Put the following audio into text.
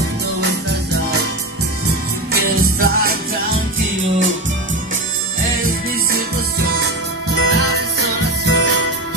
Quiero estar tranquilo, es mi situación, una desolación.